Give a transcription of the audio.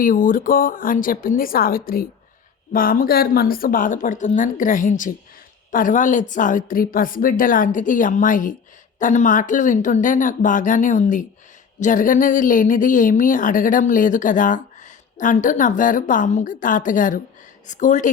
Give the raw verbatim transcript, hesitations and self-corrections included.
ఊరుకో అని చెప్పింది సావిత్రి బామ్మగారి మనసు బాధపడుతుందని గ్రహించి. పర్వాలేదు సావిత్రి, పసిబిడ్డ లాంటిది ఈ అమ్మాయి. తన మాటలు వింటుంటే నాకు బాగానే ఉంది. జరగనిది లేనిది ఏమీ అడగడం లేదు కదా అంటూ నవ్వారు బామ్మ తాతగారు. స్కూల్.